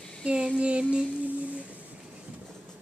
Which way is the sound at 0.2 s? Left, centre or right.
Centre.